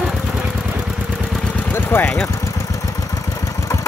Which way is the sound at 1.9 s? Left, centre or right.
Left.